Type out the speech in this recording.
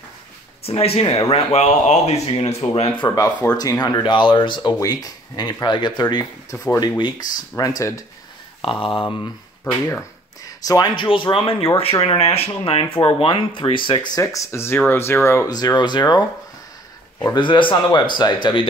It's a nice unit. It rent well. All these units will rent for about $1,400 a week, and you probably get 30 to 40 weeks rented per year. So I'm Jules Roman, Yorkshire International, 941-366-0000, or visit us on the website,